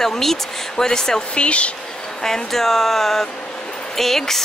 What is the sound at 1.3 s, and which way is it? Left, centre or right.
Speech, left.